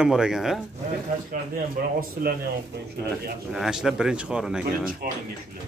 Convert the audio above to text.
Bor ekan, ha? Tashqarida ham bor, ostilarni ham olib qo'ying shular. Mana shular birinchi qorin ekan. Birinchi qoringa shular.